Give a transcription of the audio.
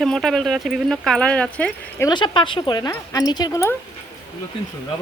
মোটা বেল্টের আছে, বিভিন্ন কালারের আছে। এগুলো সব 500 করে না? আর নিচেরগুলো? 300।